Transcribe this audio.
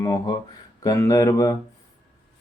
Moh Kandarp.